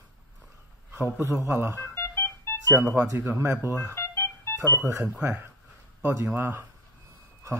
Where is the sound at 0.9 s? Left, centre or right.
Right.